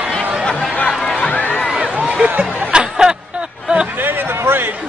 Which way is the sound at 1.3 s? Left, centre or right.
Left.